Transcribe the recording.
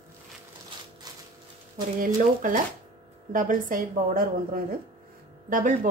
ஒரு yellow colour double side border வந்துடும். இது டபுள்.